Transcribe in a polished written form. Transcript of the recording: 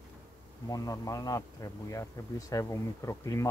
În mod normal n-ar trebui, ar trebui să aibă un microclimat.